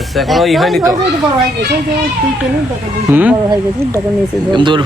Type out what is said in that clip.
এখনো ই হয়নি তো। বড় হয়ে গেছে, বড় হয়ে গেছে, দেখো নিচে। দোল।